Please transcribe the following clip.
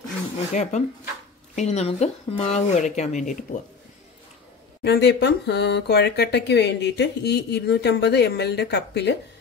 Okay, അപ്പം ഇനി നമുക്ക് മാവ് കുഴയ്ക്കാൻ വേണ്ടിയിട്ട് പോവാം. ഞാനിപ്പം കുഴക്കട്ടയ്ക്ക് വേണ്ടിയിട്ട് ഈ 250 ml കപ്പിൽ